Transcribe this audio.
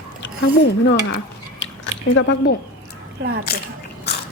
ผักบุ้งพี่น้องค่ะ นี่ก็ผักบุ้ง ราดเลยค่ะ